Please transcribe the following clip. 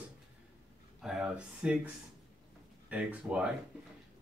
I have 6xy.